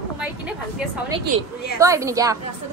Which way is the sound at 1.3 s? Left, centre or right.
Right.